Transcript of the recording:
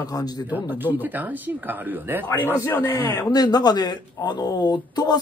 感じでどんどんどんどん。聞いてて安心感あるよね。ありますよね。ほんで、なんかね、飛ば